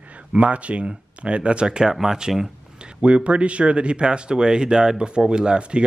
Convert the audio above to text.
Maching, right? That's our cat Maching. We were pretty sure that he passed away. He died before we left. He